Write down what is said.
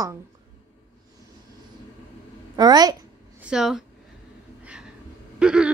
Alright? So.